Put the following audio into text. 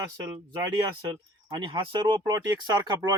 असेल, जाडी असेल आणि हा सर्व प्लॉट एकसारखा प्लॉट.